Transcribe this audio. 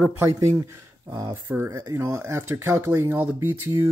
Piping for, you know, after calculating all the BTUs.